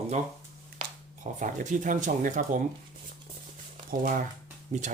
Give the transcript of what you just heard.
เนาะ ขอฝาก FC ทางช่องเนี่ยครับผม เพราะว่ามี